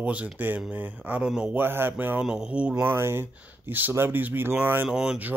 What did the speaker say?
Wasn't there, man. I don't know what happened. I don't know who lying. These celebrities be lying on drugs.